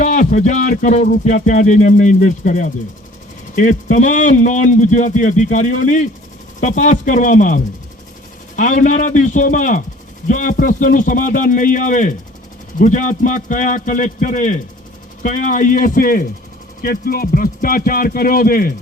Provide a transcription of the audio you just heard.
50,000 કરોડ રૂપિયા ત્યાં જઈને એમને ઇન્વેસ્ટ કર્યા છે. એ તમામ નોન ગુજરાતી અધિકારીઓની તપાસ કરવામાં આવે. આવનારા દિવસોમાં જો આ પ્રશ્નનું સમાધાન નહીં આવે, ગુજરાતમાં કયા કલેક્ટરે, કયા આઈએએસે કેટલો ભ્રષ્ટાચાર કર્યો છે.